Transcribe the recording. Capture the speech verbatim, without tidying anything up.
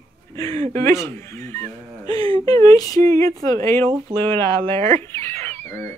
Make You don't do that. Make sure you get some anal fluid on there. Alright.